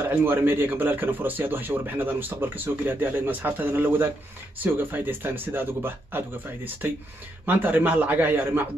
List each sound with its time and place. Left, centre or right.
0.1 s speech: right